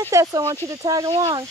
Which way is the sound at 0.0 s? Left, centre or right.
Right.